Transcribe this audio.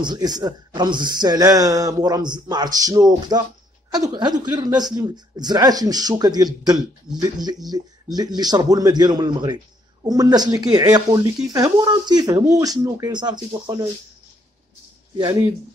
رمز السلام ورمز ما عرفت شنو كذا. هذوك غير الناس اللي تزرعات فيهم الشوكة ديال الدل اللي شربوا الماء ديالهم من المغرب. هما الناس اللي كيعيقوا اللي كيفهموا راه تيفهموا شنو كاين، صافي تيقول يعني.